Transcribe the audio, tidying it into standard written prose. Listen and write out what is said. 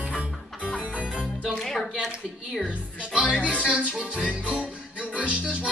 Don't forget the ears. Your spidey sense will tingle. You'll wish this.